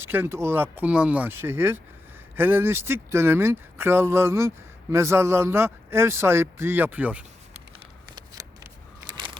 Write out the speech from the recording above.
Başkenti olarak kullanılan şehir, Helenistik dönemin krallarının mezarlarına ev sahipliği yapıyor.